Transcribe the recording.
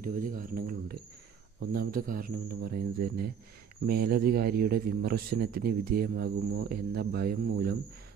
നിരവധി കാരണങ്ങളുണ്ട്. ഒന്നാമത്തെ കാരണമെന്ന് പറയുന്നത് തന്നെ മേലധികാരിയുടെ വിമർശനത്തിന് വിധേയമാകുമോ എന്ന ഭയം മൂലം.